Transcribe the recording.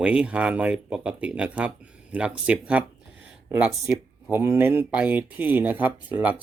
วยฮานอยปกตินะครับ หลัก10ครับ หลัก10ผมเน้นไปที่นะครับหลัก